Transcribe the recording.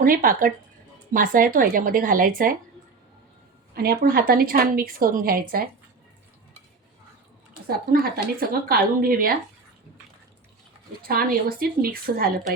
हे पाकट मासा आहे तो ह्याच्यामध्ये घालायचा आहे आणि आपण हाताने छान मिक्स करून घ्यायचा आहे. असं आपण हाताने सगळं काढून घेऊया, छान व्यवस्थित मिक्स झालं पाहिजे.